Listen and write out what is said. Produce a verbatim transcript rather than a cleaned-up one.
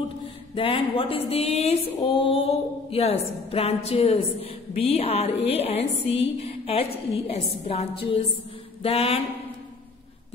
Then what is this? Oh, yes, branches. B R A N C H E S, branches. Then